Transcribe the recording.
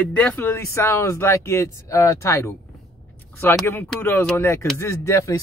It definitely sounds like it's titled. So I give them kudos on that, because this definitely